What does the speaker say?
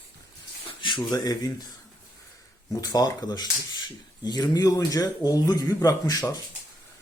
Şurada evin mutfağı arkadaşlar. 20 yıl önce olduğu gibi bırakmışlar.